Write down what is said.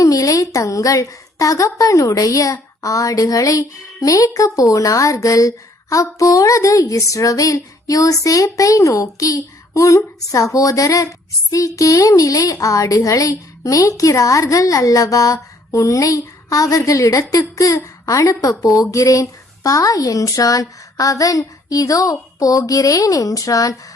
மிலே தங்கள் தகப்பனுடைய ஆடுகளை மேய்க்க போனார்கள். அப்பொழுது இஸ்ரவேல் யோசேப்பை நோக்கி, உன் சகோதரர் சீகேமிலே ஆடுகளை மேய்க்கிறார்கள் அல்லவா? உன்னை அவர்களிடத்துக்கு அனுப்ப போகிறேன், வா என்றான். அவன், இதோ போகிறேன் என்றான்.